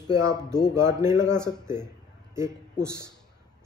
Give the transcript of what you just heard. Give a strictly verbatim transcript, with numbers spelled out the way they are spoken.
पे आप दो गार्ड नहीं लगा सकते, एक उस।